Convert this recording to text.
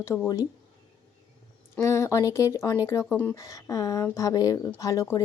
বলি। অনেকের অনেক রকম ভাবে ভালো করে।